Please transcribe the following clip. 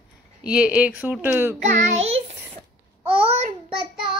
ये एक suit guys और बताओ।